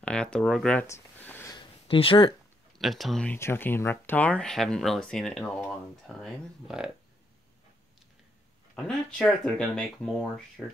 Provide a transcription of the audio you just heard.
I got the Rugrats t-shirt of Tommy, Chucky, and Reptar. Haven't really seen it in a long time, but I'm not sure if they're gonna make more shirts.